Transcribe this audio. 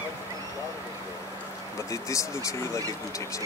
But this looks really like a good tip. So.